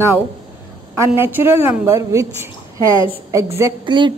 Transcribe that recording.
Now, a natural number which has exactly